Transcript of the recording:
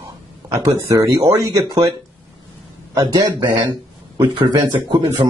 I put 30, or you could put a deadband, which prevents equipment from